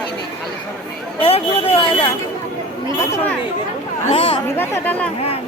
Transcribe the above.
এরা ঘুরে দেওয়া। হ্যাঁ। নিবা তো ডালা।